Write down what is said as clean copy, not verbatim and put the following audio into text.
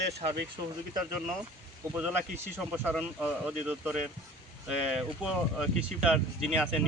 সার্বিক সহযোগিতার জন্য উপজেলা কৃষি সম্প্রসারণ অধিদপ্তরের উপ কৃষি যিনি আছেন।